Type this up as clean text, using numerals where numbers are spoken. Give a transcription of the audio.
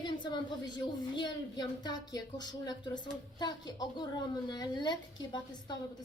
Nie wiem, co mam powiedzieć, uwielbiam takie koszule, które są takie ogromne, lekkie, batystowe, bo to